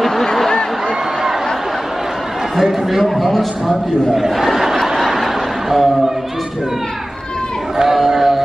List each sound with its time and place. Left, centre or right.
0.0 s a sound: centre
2.5 s a man's voice: centre
4.1 s speech: centre
4.8 s snicker: centre
7.9 s music: centre